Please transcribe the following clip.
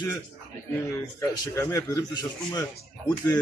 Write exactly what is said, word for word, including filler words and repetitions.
Σε καμία περίπτωση, ας πούμε, ούτε.